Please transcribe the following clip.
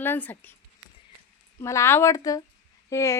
मुलांसाठी मला आवडतं हे.